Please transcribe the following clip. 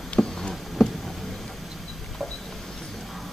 (no speech)